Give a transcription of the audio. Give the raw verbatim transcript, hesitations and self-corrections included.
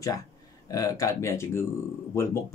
ចាស់កើតមានជំងឺវិលមុខ។